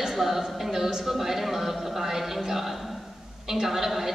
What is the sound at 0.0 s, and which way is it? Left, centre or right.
A woman's voice, centre.